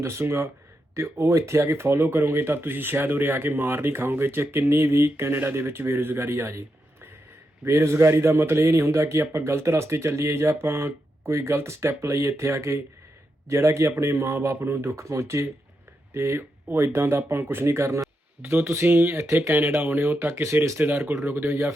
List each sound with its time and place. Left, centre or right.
0.0 s a man's voice: right
20.7 s a man's voice: right